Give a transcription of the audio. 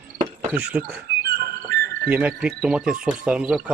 Kışlık yemeklik domates soslarımıza.